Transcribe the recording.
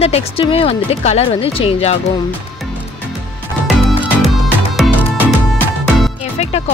டெக்ஸ்ட்டுமே வந்துட்டு கலர் வந்து சேஞ்ச் ஆகும். எஃபெக்டை.